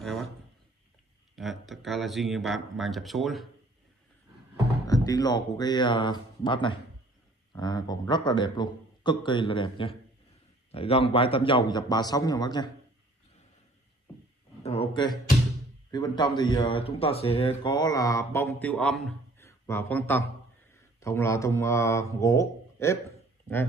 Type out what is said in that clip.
Đây bác. Đấy, tất cả là riêng nguyên bản, màn chập số đấy. Đấy, tiếng lo của cái bát này còn rất là đẹp luôn, cực kỳ là đẹp nha. Đấy, gần vài tấm dầu dập ba sóng nha bác nha. Rồi, ok. Phía bên trong thì chúng ta sẽ có là bông tiêu âm và phân tầng. Thùng là thùng gỗ ép. Đấy.